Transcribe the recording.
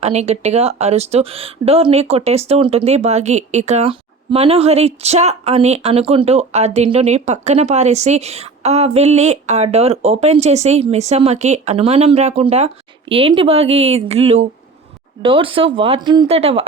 అని గట్టిగా అరుస్తూ డోర్ని కొట్టేస్తూ ఉంటుంది బాగి. ఇక మనోహరి చ అని అనుకుంటూ ఆ దిండుని పక్కన పారేసి వెళ్ళి ఆ డోర్ ఓపెన్ చేసి మిస్సమ్మకి అనుమానం రాకుండా, ఏంటి బాగి ఇల్లు డోర్స్ వాటంతట